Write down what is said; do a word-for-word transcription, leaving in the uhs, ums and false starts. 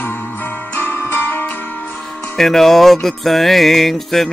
And all the things that